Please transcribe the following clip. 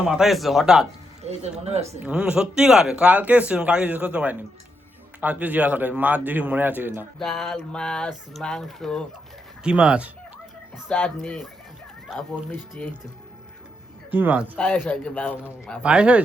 মাথায় এসেছে হঠাৎ। এই তো মনে পড়ছে। সত্যিকার কালকে এসেছিলাম, কালকে জিজ্ঞেস করতে পারিনি, কালকে জিজ্ঞাসা করি মা দেখি মনে আছে কিনা। ডাল, মাছ, মাংস। কি মাছ? চাটনি, পাঁপড়, মিষ্টি, এই তো। কি মাছ? পায়েস আর কি। পায়েস।